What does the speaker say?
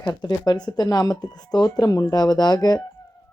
கர்த்தருடைய பரிசுத்த நாமத்துக்கு ஸ்தோத்திரம் உண்டாவதாக.